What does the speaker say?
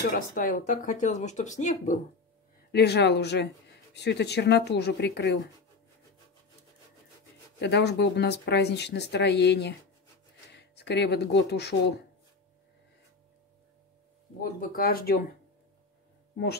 Все растаяло. Так хотелось бы, чтобы снег был. Лежал уже. Всю эту черноту уже прикрыл. Тогда уж было бы у нас праздничное настроение. Скорее бы год ушел. Год быка ждем. Может,